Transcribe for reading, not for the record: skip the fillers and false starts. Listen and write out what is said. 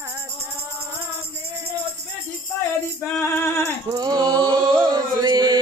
Those with the fire divine. Those.